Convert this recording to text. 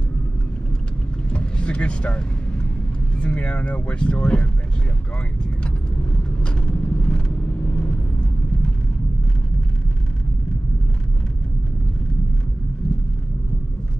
This is a good start. Doesn't mean I don't know what story eventually I'm going to.